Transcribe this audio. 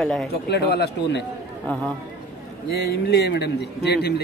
वाला है। चॉकलेट वाला स्टोन है। हाँ। ये इमली है मैडम जी, जेठ इमली।